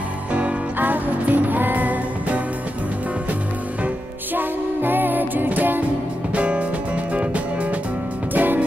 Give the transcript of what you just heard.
Allting här. Känner du den? Den.